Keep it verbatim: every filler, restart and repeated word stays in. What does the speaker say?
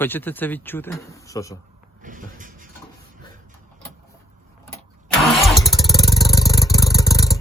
Хочете це відчути? Що що?